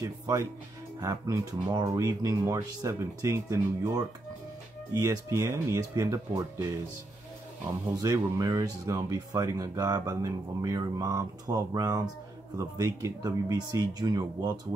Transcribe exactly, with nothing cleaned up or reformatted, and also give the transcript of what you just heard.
Fight happening tomorrow evening, March seventeenth in New York. E S P N, E S P N Deportes. Um, Jose Ramirez is gonna be fighting a guy by the name of Amir Imam, twelve rounds for the vacant W B C Junior Welterweight.